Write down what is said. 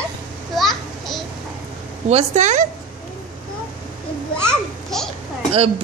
Black paper. What's that? Black paper. A